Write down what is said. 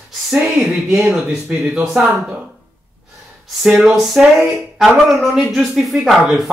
Sei ripieno di Spirito Santo? Se lo sei, allora non è giustificato il